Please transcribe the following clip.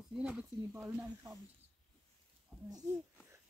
اینه بتونی بارون نمی‌خوام.